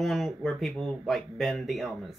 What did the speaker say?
One where people, like, bend the elements.